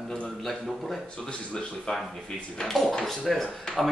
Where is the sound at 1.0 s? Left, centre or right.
Centre.